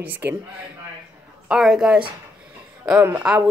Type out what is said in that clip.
Just kidding. Alright, guys. I will.